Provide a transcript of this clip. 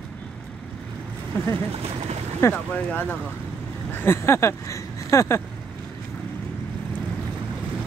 Kita pa yung anak ko.